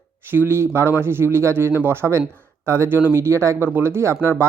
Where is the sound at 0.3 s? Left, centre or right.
Right.